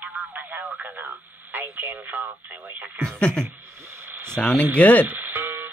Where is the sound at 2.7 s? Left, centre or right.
Right.